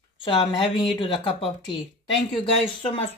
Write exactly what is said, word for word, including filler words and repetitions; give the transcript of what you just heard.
So I'm having it with a cup of tea. Thank you guys so much.